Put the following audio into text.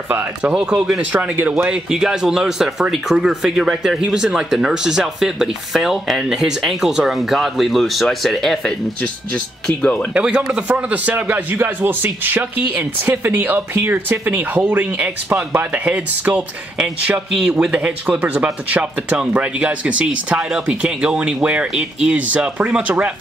So Hulk Hogan is trying to get away. You guys will notice that a Freddy Krueger figure back there, he was in like the nurse's outfit, but he fell, and his ankles are ungodly loose, so I said F it and just keep going. And we come to the front of the setup, guys. You guys will see Chucky and Tiffany up here. Tiffany holding X-Pac by the head sculpt, and Chucky with the hedge clippers about to chop the tongue, Brad. You guys can see he's tied up. He can't go anywhere. It is pretty much a wrap.